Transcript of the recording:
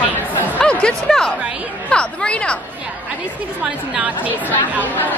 Taste. Oh, good to know. Right? Oh, the more you know. Yeah, I basically just want it to not taste like alcohol.